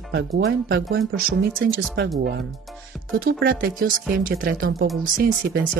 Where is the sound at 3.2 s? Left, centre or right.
Right.